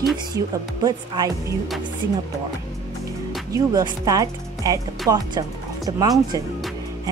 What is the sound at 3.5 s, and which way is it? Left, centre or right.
Speech, centre.